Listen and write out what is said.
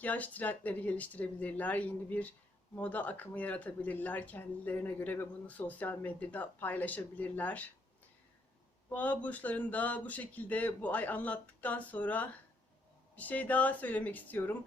Makyaj trendleri geliştirebilirler. Yeni bir moda akımı yaratabilirler kendilerine göre ve bunu sosyal medyada paylaşabilirler. Boğa burçlarında bu şekilde bu ay anlattıktan sonra bir şey daha söylemek istiyorum.